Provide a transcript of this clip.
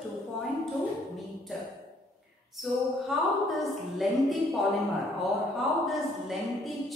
2.2 meter. So how this lengthy polymer or how this lengthy